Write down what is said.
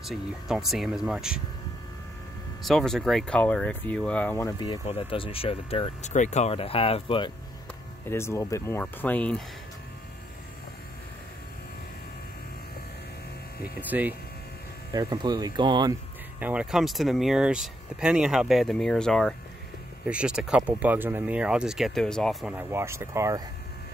so you don't see them as much. Silver's a great color if you want a vehicle that doesn't show the dirt. It's a great color to have, but it is a little bit more plain. You can see they're completely gone. Now when it comes to the mirrors, depending on how bad the mirrors are, there's just a couple bugs on the mirror. I'll just get those off when I wash the car.